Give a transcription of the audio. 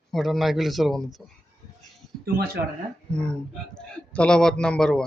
Order নাই করলে চলবো না তো। Too much order, হ্যাঁ। হুম, তালাবাত নাম্বার 1।